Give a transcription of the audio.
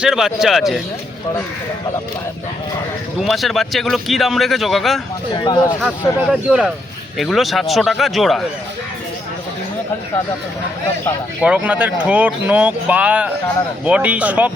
মাসের বাচ্চা আছে, 2 মাসের বাচ্চা। এগুলো কি দাম রেখেছো কাকা? এগুলো 700 টাকা জোড়া। এগুলো 700 টাকা জোড়া। কড়কনাথের ঠোঁট, নখ, পা, বডি সব।